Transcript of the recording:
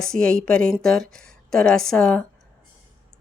येईपर्यंत. तर असं.